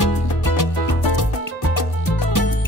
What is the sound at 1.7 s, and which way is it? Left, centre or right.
Music, left.